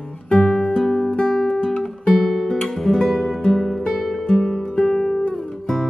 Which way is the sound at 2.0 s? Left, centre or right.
Centre.